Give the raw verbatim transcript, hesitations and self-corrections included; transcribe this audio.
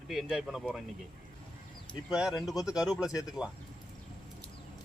Enjoy பண்ண போகிறோம் இன்னைக்கு. இப்போ ரெண்டு கொத்து கருவேப்பிலை சேர்த்துக்கலாம்.